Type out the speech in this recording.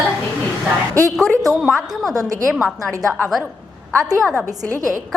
ಸಲಹೆ ನೀಡಿದ್ದಾರೆ. ಈ ಕುರಿತು ಮಾಧ್ಯಮದೊಂದಿಗೆ ಮಾತನಾಡಿದ ಅವರು, ಅತಿಯಾದ ಬಿಸಿಲಿಗೆ.